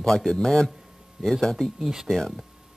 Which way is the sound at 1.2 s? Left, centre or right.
Centre.